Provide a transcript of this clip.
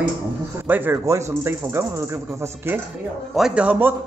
Vai, vergonha, você não tem fogão? Eu faço o quê? Olha, derramou.